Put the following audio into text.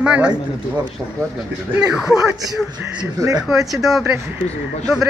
Давайте вдвох походимо. Не хочу. Не хочу, добре. Добре.